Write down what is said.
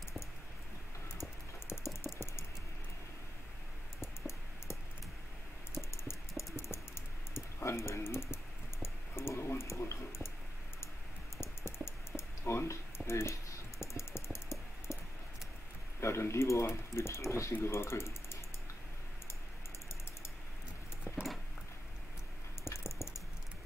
Anwenden. Aber unten runter. Und nichts. Ja, dann lieber mit ein bisschen Gewackel.